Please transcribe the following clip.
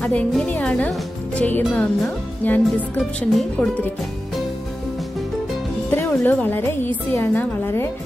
അതെങ്ങനെയാണ് ചെയ്യുന്നതെന്ന് ഞാൻ ഡിസ്ക്രിപ്ഷനിൽ കൊടുത്തിരിക്കാം. ഇത്രയേ ഉള്ളൂ. വളരെ ഈസിയാണ്, വളരെ.